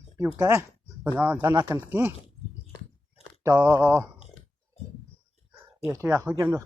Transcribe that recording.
Piłkę za nakrętki, to jeszcze ja chodziłem do